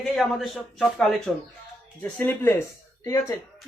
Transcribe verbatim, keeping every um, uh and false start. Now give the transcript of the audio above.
আমাদের সব সব কালেকশন, যে স্লিপলেস, ঠিক আছে।